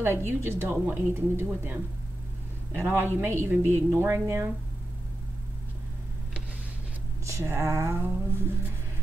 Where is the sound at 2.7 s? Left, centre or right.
Right.